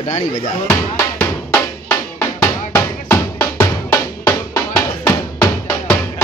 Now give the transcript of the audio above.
रानी बजा।